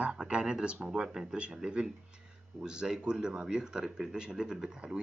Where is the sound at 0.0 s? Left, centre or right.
Right.